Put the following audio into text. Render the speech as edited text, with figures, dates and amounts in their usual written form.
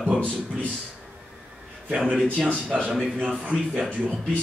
Pomme se plisse. Ferme les tiens si t'as jamais vu un fruit faire du hors-piste.